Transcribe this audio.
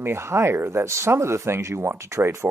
Higher that some of the things you want to trade for.